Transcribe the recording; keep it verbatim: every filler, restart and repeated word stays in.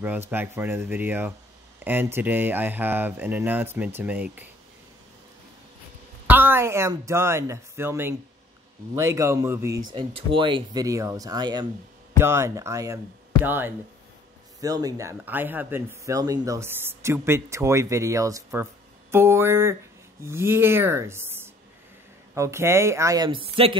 Bros, back for another video, and today I have an announcement to make. I am done filming Lego movies and toy videos. I am done. I am done filming them. I have been filming those stupid toy videos for four years. Okay? I am sick of